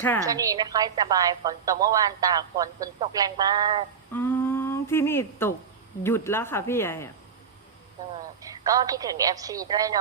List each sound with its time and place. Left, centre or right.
0.3 s a woman's voice: centre
4.1 s humming: centre
6.0 s speech: centre
8.4 s a woman's voice: centre